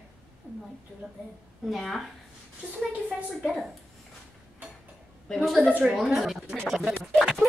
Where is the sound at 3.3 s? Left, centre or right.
Centre.